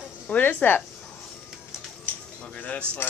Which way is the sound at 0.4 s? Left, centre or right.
Left.